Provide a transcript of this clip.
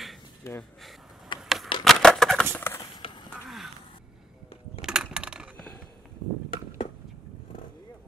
Yeah.